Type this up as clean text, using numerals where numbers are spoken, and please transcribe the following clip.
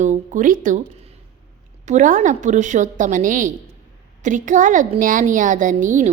ಕುರಿತು, ಪುರಾಣ ಪುರುಷೋತ್ತಮನೇ, ತ್ರಿಕಾಲ ಜ್ಞಾನಿಯಾದ ನೀನು.